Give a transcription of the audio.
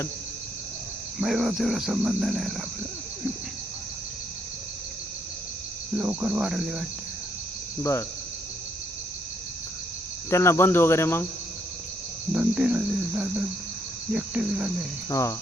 माईबाप तेवढा संबंध नाही आपला. लवकर वारले वाटते. बर, त्यांना बंधू वगैरे मग? दोन तीन होते दादा, एकटेच झाले. हां.